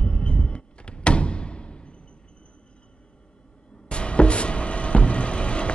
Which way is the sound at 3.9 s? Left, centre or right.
Left.